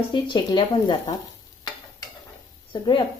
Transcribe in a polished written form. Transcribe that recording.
व्यवस्थित शेकल्या पण जातात. सगळे.